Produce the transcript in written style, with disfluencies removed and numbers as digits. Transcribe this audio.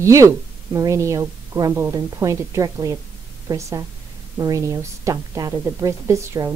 You! Mourinho grumbled and pointed directly at Brissa. Mourinho stomped out of the bistro,